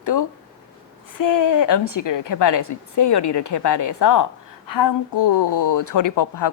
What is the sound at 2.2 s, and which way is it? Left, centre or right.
A woman's voice, left.